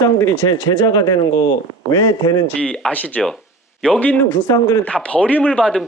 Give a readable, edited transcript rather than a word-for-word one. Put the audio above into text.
불상들이 제 제자가 되는 거 왜 되는지 아시죠? 여기 있는 불상들은 다 버림을 받은.